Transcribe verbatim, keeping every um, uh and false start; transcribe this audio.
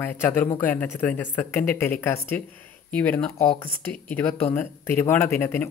ചതുർമുഖം എന്ന ചിത്രത്തിന്റെ second telecast ഈ വരുന്ന ഓഗസ്റ്റ് ഇരുപത്തൊന്ന് തിരുവോണ ദിനത്തിന്.